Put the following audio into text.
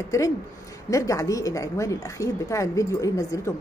الترند. نرجع للعنوان الأخير بتاع الفيديو اللي نزلته.